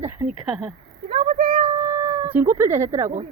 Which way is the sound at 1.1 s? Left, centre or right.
Right.